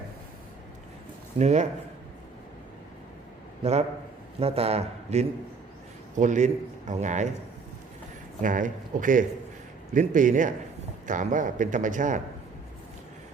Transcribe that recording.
เนื้อ นะครับ หน้าตาลิ้น โคนลิ้นเอาหงาย หงายโอเค ลิ้นปี่เนี่ยถามว่าเป็นธรรมชาติ